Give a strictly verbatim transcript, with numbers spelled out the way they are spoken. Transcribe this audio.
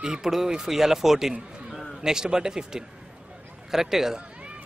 ఇప్పుడు ఇవాళ fourteen, next birthday fifteen, కరెక్టే కదా?